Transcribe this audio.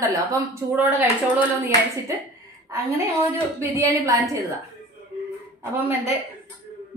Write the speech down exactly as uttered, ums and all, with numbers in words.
അപ്പം ചൂടോടെ കഴിച്ചോളുമല്ലോ എന്ന് വിചാരിച്ചിട്ട് അങ്ങനെ ഒരു ബിരിയാണി പ്ലാൻ ചെയ്തതാ. അപ്പം എന്റെ.